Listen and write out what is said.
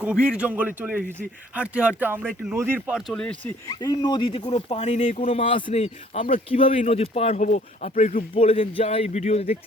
গভীর জঙ্গলে চলে এসেছি। হাঁটতে হাঁটতে আমরা একটু নদীর পার চলে এসেছি। এই নদীতে কোনো পানি নেই, কোনো মাছ নেই। আমরা কিভাবে এই নদী পার হব আপনারা একটু বলে দেন যারা এই ভিডিও দেখতে।